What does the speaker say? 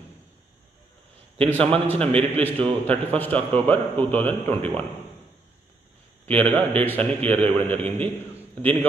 దీనికి సంబంధించిన merit list 31 October 2021. క్లియర్గా డేట్స్ అన్నీ క్లియర్గా ఇవ్వడం జరిగింది. దీనికి.